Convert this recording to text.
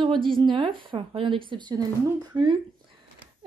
2,19 €, rien d'exceptionnel non plus.